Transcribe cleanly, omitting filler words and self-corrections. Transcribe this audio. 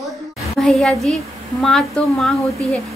भैया जी, माँ तो माँ होती है।